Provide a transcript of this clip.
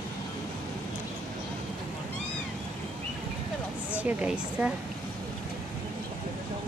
Siya guys ah.